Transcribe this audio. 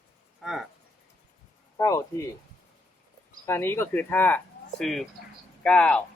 5เข้าที่ ท่านี้ก็คือท่าสืบ ก้าว